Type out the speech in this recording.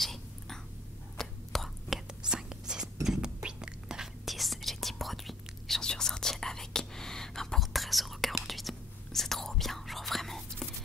J'ai 1, 2, 3, 4, 5, 6, 7, 8, 9, 10. J'ai 10 produits. J'en suis ressortie avec, enfin pour 13,48 €. C'est trop bien, genre vraiment.